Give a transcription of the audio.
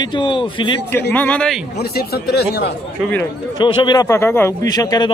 Sítio Felipe, manda aí. Município de Santa Terezinha lá. Deixa eu virar. Deixa eu virar pra cá agora. O bicho quer dar.